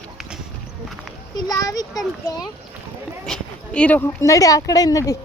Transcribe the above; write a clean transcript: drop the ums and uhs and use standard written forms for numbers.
ಇಲ್ಲ ಹಾವಿತ್ತಂತೆ. ಇರು, ನಡಿ, ಆ ಕಡೆ ನಡಿ.